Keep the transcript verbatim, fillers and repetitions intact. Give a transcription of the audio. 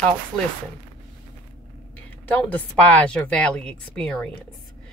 Thoughts, listen. Don't despise your valley experience.